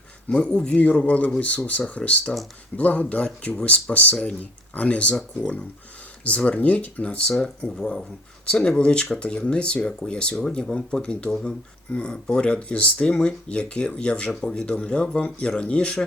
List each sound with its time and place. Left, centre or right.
0.3 s speech: centre
6.2 s speech: left